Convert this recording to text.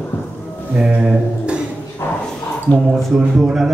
Mwomwohdiso en Pohnala.